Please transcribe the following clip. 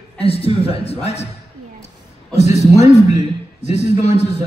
and two reds, right? Yes. Or this one's blue, this is going to the